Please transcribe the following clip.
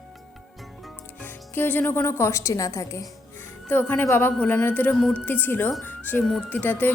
কেউ যেন কোনো কষ্টে না থাকে। তো ওখানে বাবা ভোলানাথেরও মূর্তি ছিল, সেই মূর্তিটাতেও।